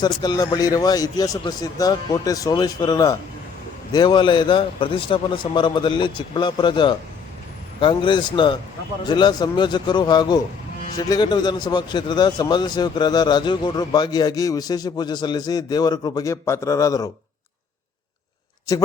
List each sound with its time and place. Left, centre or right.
0.0 s a man's voice: centre